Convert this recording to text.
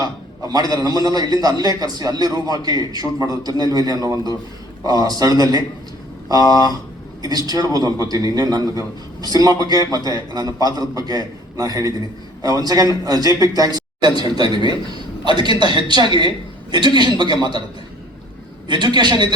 ಮಾಡಿದ್ದಾರೆ. ನಮ್ಮನ್ನೆಲ್ಲ ಇಲ್ಲಿಂದ ಅಲ್ಲೇ ಕರೆಸಿ, ಅಲ್ಲೇ ರೂಮ್ ಹಾಕಿ ಶೂಟ್ ಮಾಡೋದು ತಿರುನೆಲ್ವೇಲಿ ಅನ್ನೋ ಒಂದು ಸ್ಥಳದಲ್ಲಿ. ಇದಿಷ್ಟು ಹೇಳ್ಬೋದು ಅನ್ಕೋತೀನಿ. ಇನ್ನೇ ನನ್ನ ಸಿನಿಮಾ ಬಗ್ಗೆ ಮತ್ತೆ ನನ್ನ ಪಾತ್ರದ ಬಗ್ಗೆ ನಾನು ಹೇಳಿದ್ದೀನಿ. Once again JPಗೆ thanks ಅಂತ ಹೇಳ್ತಾ ಇದ್ದೀವಿ. ಅದಕ್ಕಿಂತ ಹೆಚ್ಚಾಗಿ ಎಜುಕೇಶನ್ ಬಗ್ಗೆ ಮಾತಾಡುತ್ತೆ. ಎಜುಕೇಶನ್.